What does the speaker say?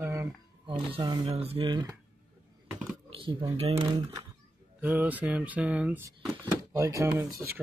All the time, God is good. Keep on gaming. The Simpsons. Like, comment, subscribe.